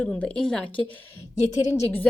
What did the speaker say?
Vücudunda illaki yeterince güzel.